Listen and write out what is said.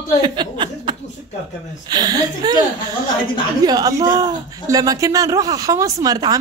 هو زيت بيحطوه سكر كمان. ما سكر والله، هذه معلومة. يا الله، لما كنا نروح على حمص مرت.